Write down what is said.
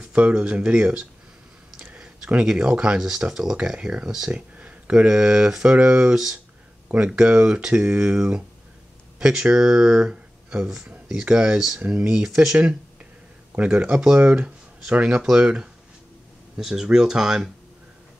Photos and videos. It's going to give you all kinds of stuff to look at here. Let's see. Go to photos. I'm going to go to picture of these guys and me fishing. I'm going to go to upload, starting upload. This is real time.